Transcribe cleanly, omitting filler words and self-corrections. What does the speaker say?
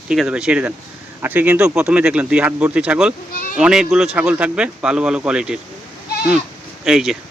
ঠিক আছে ভাই, ছেড়ে দেন। আজকে কিন্তু প্রথমে দেখলেন দুই হাত ভর্তি ছাগল, অনেকগুলো ছাগল থাকবে ভালো ভালো কোয়ালিটির। এই যে।